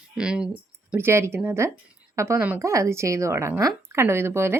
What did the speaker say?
വിചാരിക്കുന്നത്. അപ്പോൾ നമുക്ക് അത് ചെയ്തു തുടങ്ങാം. കണ്ടോ, ഇതുപോലെ.